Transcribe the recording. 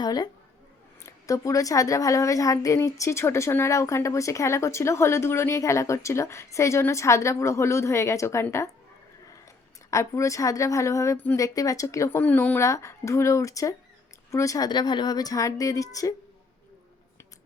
তাহলে। তো পুরো ছাদটা ভালোভাবে ঝাঁট দিয়ে নিচ্ছি। ছোটো সোনারা ওখানটা বসে খেলা করছিল, হলুদ গুঁড়ো নিয়ে খেলা করছিল, সেই জন্য ছাদটা পুরো হলুদ হয়ে গেছে ওখানটা। আর পুরো ছাদটা ভালোভাবে দেখতে পাচ্ছ কীরকম নোংরা ধুলো উঠছে। পুরো ছাদটা ভালোভাবে ঝাঁট দিয়ে দিচ্ছি।